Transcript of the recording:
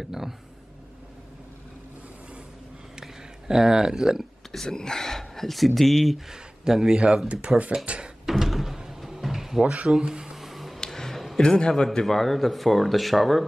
Now. And it's an LCD. Then we have the perfect washroom. It doesn't have a divider for the shower,